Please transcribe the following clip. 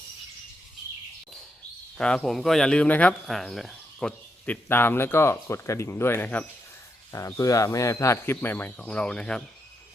ครับผมก็อย่าลืมนะครับ กดติดตามแล้วก็กดกระดิ่งด้วยนะครับ เพื่อไม่ให้พลาดคลิปใหม่ ๆ ของเรานะครับ